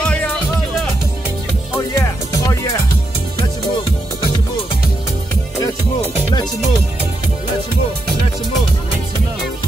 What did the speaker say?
Oh yeah, oh yeah, oh yeah, oh yeah. Let's move, let's move, let's move, let's move, let's move, let's move. Let's move.